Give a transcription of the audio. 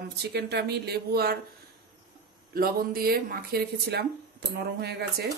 চিকেনটা আমি লেবু আর লবণ দিয়ে মাখিয়ে রেখেছিলাম, তো নরম হয়ে গেছে।